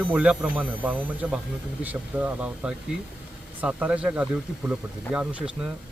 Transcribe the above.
बोलल्याप्रमाणे बाळूमामांच्या भाकणुकीमध्ये शब्द आला होता की साताऱ्याच्या गादीवरती फुलं पडतील. या अनुशेषनं.